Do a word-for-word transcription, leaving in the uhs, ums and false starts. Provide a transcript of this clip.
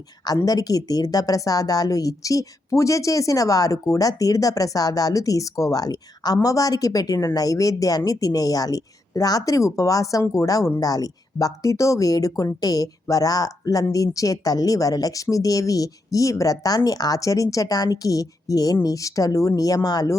అందరికీ తీర్థప్రసాదాలు ఇచ్చి పూజ చేసిన వారు కూడా తీర్థప్రసాదాలు తీసుకోవాలి. అమ్మవారికి పెట్టిన నైవేద్యాన్ని తినేయాలి. రాత్రి ఉపవాసం కూడా ఉండాలి. భక్తితో వేడుకుంటే వరాలందించే తల్లి వరలక్ష్మీదేవి. ఈ వ్రతాన్ని ఆచరించటానికి ఏ నిష్టలు, నియమాలు.